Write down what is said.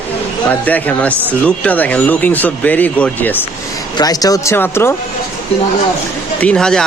মানে দেখেন, মানে লুকটা দেখেন, looking so very gorgeous. প্রাইসটা হচ্ছে মাত্র 3000।